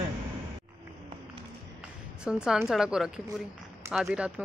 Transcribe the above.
सुनसान सड़क हो रखी पूरी, आधी रात में।